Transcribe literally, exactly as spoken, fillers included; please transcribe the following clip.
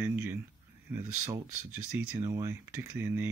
Engine. You know, the salts are just eating away, particularly in the